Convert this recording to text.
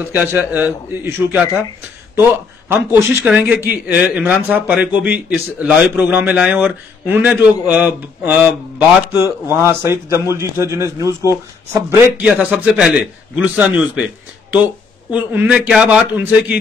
क्या इशू क्या था। तो हम कोशिश करेंगे कि इमरान साहब परे को भी इस लाइव प्रोग्राम में लाएं और उन्होंने जो बात वहां सईद जम्मूल जी थे जिन्हें न्यूज को सब ब्रेक किया था सबसे पहले गुलिस्तान न्यूज पे, तो उनने क्या बात उनसे की।